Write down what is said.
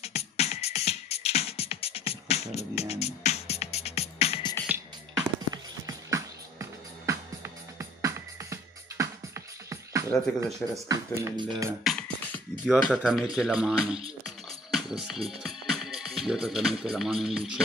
Cercocello di N. Guardate cosa c'era scritto nel idiota tamete la mano. C'era scritto idiota tamete la mano in luce.